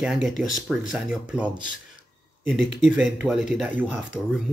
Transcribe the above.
Can get your sprigs and your plugs in the eventuality that you have to remove.